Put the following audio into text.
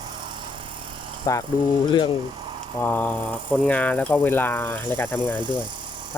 ฝากดูเรื่อง คนงานแล้วก็เวลาในการทำงานด้วย